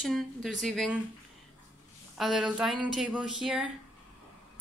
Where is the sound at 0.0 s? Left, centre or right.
Centre.